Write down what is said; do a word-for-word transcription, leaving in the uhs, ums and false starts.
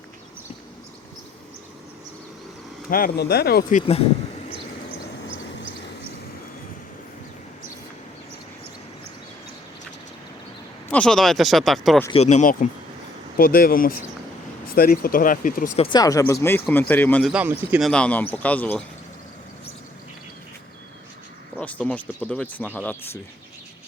Гарно дерево квітне. Ну що, давайте ще так трошки одним оком подивимось старі фотографії Трускавця, вже без моїх коментарів ми недавно, тільки недавно вам показували. Просто можете подивитися, нагадати собі.